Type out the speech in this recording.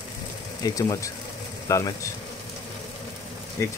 1 चम्मच लाल मिर्च, 1।